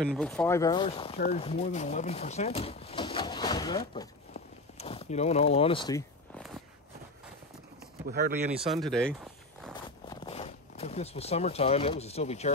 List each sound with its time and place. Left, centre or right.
0.0 s speech: centre
4.3 s a sound: centre
8.1 s speech: right
8.5 s speech: centre
9.8 s zipper: centre